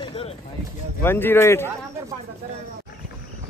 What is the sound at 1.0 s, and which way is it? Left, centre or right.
Speech, centre.